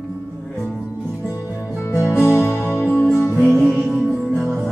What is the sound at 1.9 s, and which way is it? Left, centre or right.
Music, left.